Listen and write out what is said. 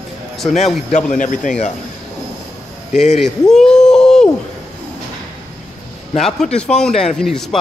So now we doubling everything up. There it is. Woo! Now I put this phone down if you need a spot.